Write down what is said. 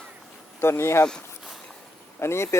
ต้นนี้ครับ อันนี้เป็น